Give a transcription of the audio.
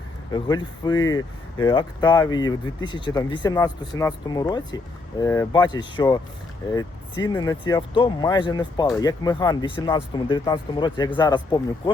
Гольфи, Октавії в 2018-2017 році, бачать, що ціни на ці авто майже не впали. Як Меган в 18-19 році, як зараз помню,